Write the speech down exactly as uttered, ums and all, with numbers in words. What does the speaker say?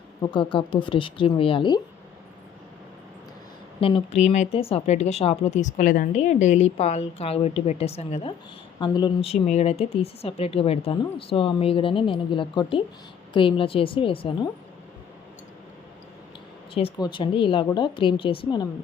ఒక cup fresh cream వేయాలి. నేను క్రీమ్ అయితే సపరేట్గా షాప్లో తీసుకోలేదండి. డైలీ పాలు కాగబెట్టి పెట్టేస్తాను కదా, అందులో నుంచి మీగడైతే తీసి సపరేట్గా పెడతాను. సో ఆ మీగడని నేను గిలక్కొట్టి క్రీమ్లా చేసి వేసాను. చేసుకోవచ్చండి ఇలా కూడా క్రీమ్ చేసి మనం.